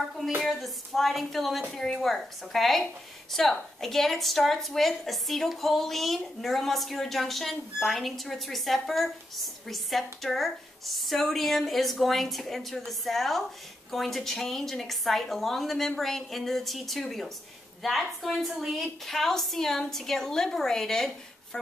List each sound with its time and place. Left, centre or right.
0.5 s a woman's voice: centre